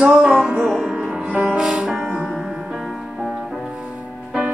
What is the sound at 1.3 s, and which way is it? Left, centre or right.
Music, centre.